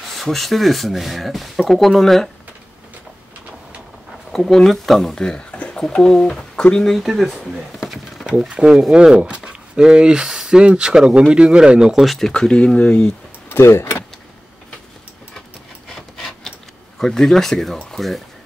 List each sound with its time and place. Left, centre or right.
0.1 s speech: centre
4.3 s speech: centre
7.0 s speech: centre
8.5 s speech: centre
13.5 s a sound: left
15.9 s rub: centre
17.0 s speech: centre